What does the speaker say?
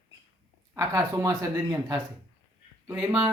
આખા ચોમાસા દરમિયાન થશે. તો એમાં.